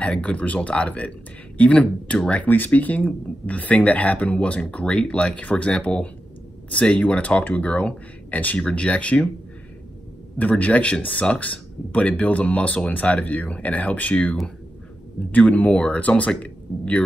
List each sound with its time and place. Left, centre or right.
0.0 s speech: centre
2.4 s speech: left
10.3 s speech: left
15.3 s speech: left